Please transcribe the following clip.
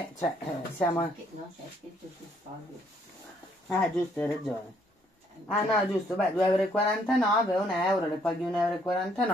Cioè, siamo. No, c'è scritto sul foglio. Ah, giusto, hai ragione. Ah no, giusto, beh, 2,49 euro, 1 euro, le paghi 1,49 euro.